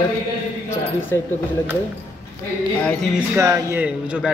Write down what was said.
चाबी साइड तो कुछ लग गए। I think इसका ये जो।